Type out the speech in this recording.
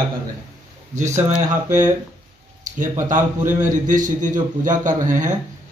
कर रहे हैं। जिस समय यहाँ पे ये पतालपुरी में रिद्धि सिद्धि जो पूजा कर रहे हैं,